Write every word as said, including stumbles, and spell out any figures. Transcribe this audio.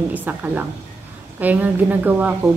Isa ka lang. Kaya nga ginagawa ko,